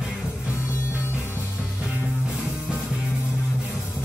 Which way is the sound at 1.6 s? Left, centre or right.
Centre.